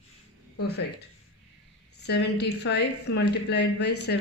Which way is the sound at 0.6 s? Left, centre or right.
Left.